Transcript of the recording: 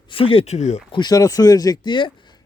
Su getiriyor. Kuşlara su verecek diye.